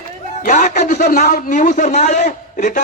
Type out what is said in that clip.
ಯಾಕಂದ್ರೆ ಸರ್, ನೀವು ಸರ್ ನಾಳೆ ರಿಟೈರ್.